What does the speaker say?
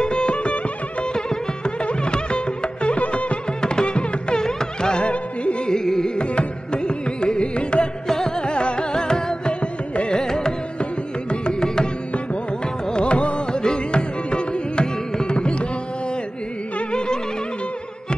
Hari.